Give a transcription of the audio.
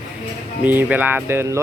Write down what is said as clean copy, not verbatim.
มีเวลาเดินรถ